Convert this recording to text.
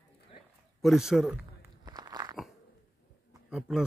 परिसर आपला.